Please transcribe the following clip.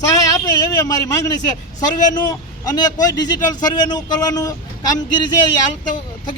સહાય આપે એવી અમારી માંગણી છે. સર્વેનું અને કોઈ ડિજિટલ સર્વેનું કરવાનું કામગીરી છે એ હાલ થકી.